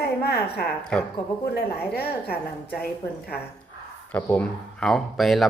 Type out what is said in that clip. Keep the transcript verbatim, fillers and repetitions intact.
มาค่ะ ครับ ขอบพระคุณหลาย ๆ เด้อค่ะนำใจเพิ่นค่ะ ครับผมเอาไปรับ